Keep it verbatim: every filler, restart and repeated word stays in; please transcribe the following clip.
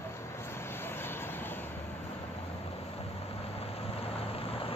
(no speech)